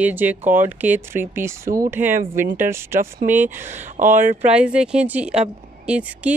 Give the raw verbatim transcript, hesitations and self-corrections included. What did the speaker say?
ये जेकॉर्ड के three piece suit हैं विंटर स्टफ़ में और प्राइस देखें जी। अब इसकी।